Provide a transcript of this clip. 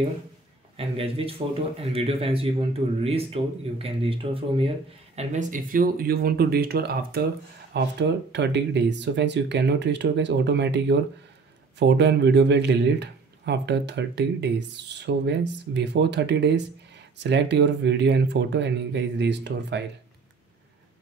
And guys, which photo and video files you want to restore, you can restore from here. And guys, if you want to restore after 30 days, so friends, you cannot restore guys, automatic your photo and video will delete after 30 days. So guys, before 30 days, select your video and photo and you guys restore file.